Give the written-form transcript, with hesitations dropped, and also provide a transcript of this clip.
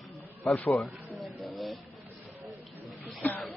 Parle fort, hein. Me donner.